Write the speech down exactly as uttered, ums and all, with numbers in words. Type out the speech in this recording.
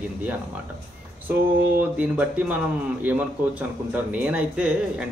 అన్నమాట. సో దీన్ని బట్టి మనం ఏమనుకోవచ్చు అనుకుంటారు? నేనైతే.